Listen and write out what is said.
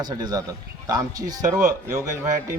जातात. तर आमची सर्व योगेश भाया टीम.